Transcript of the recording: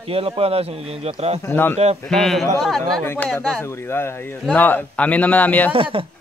Y él no puede andar sin yo atrás. No. Vos atrás no puede andar. Seguridades ahí. No, a mí no me da miedo.